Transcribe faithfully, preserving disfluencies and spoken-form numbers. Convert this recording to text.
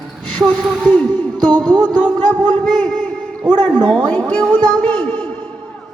সত্যি তবুও তোমরা বলবে ওরা নয় কেউ দামি?